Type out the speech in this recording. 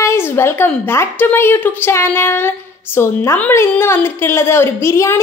Guys, welcome back to my YouTube channel. So നമ്മൾ ഇന്ന് വന്നിട്ടുള്ളത് ഒരു ബിരിയാണി.